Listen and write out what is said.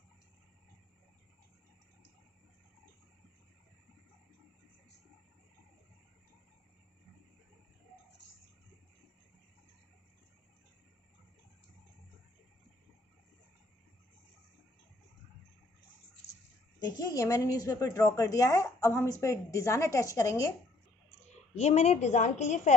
देखिए, ये मैंने न्यूज़पेपर ड्रॉ कर दिया है। अब हम इस पर डिज़ाइन अटैच करेंगे। ये मैंने डिज़ाइन के लिए